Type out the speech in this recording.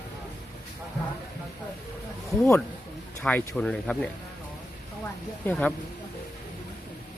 โคตรชายชนเลยครับเนี่ย เนี่ยครับ